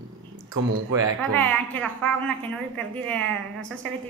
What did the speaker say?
Comunque, ecco. Vabbè, anche la fauna che noi, per dire, non so se avete